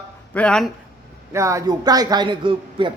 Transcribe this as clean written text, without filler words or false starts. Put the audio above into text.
เพราะฉะนั้น อยู่ใกล้ใครเนี่ยคือเปรียบ